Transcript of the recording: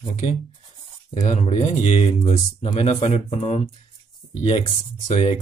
Okay, இதுதான் நம்முடைய ஏ inverse. நம்ம என்ன ஃபைண்ட் அவுட் பண்ணோம்? X. So X.